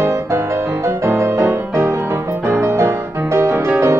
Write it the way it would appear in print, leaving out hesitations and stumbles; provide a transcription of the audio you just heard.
(no speech)